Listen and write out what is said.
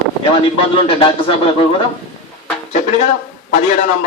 ఏమైనా ఇబ్బందులు ఉంటే డాక్టర్ సాబ్ కూడా చెప్పింది కదా, 17 నంబర్.